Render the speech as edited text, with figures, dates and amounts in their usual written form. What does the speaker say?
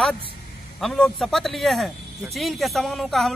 आज हम लोग शपथ लिए हैं कि चीन के सामानों का हम।